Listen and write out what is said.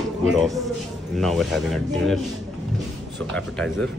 We're off. Now we're having our dinner. So appetizer.